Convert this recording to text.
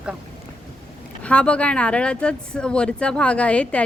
हा बघा, नारळाचाच वरचा भाग आहे. त्या.